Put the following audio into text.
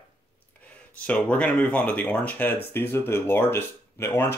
So we're going to move on to the orange heads. These are the largest. The orange